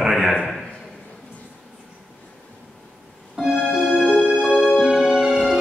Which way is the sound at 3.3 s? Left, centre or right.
Centre.